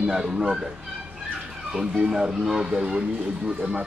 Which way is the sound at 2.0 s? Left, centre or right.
Centre.